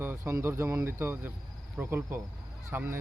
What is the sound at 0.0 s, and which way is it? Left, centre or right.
Speech, right.